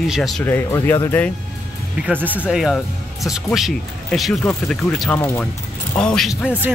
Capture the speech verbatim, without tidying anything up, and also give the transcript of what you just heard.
Yesterday or the other day, because this is a, uh, it's a squishy, and she was going for the Gudetama one. Oh, she's playing the same.